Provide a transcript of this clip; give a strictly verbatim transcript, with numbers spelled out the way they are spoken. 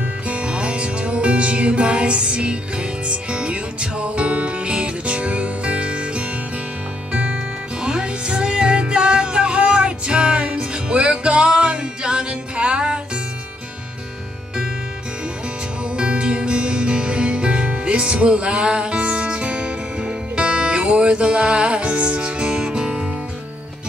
I told you my secrets, you told me the truth. I said that the hard times were gone, done and past. And I told you and then this will last. You're the last.